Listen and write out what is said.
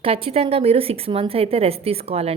ఖచ్చితంగా మీరు 6 మంత్స్ అయితే రెస్ట్ తీసుకోవాలండి.